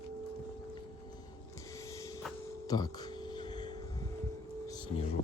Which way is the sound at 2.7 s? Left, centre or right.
Centre.